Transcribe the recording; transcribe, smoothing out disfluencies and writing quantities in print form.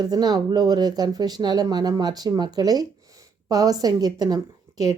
அவ்வளோ ஒரு கன்ஃபியூஷனால் மனம் மாற்றி மக்களை பாவசங்கீர்த்தனம்.